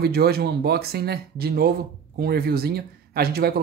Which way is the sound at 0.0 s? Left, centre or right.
Right.